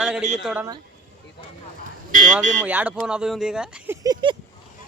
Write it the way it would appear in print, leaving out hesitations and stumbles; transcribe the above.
ಗಡಿ ಬಿ ತೋಡಣ. ಇವ ಬಿ ಎರಡು ಫೋನ್ ಅದು ಇವಂದು ಈಗ.